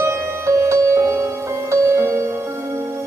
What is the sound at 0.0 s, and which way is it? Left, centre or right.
Music, right.